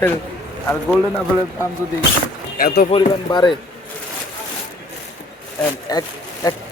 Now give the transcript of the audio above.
আর golden আপেলের দাম যদি এত পরিমাণ বাড়ে, এক এক।